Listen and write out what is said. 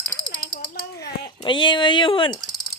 ไหนขอเบิ่งหน่อย มายิ้มมายิ้มพุ่น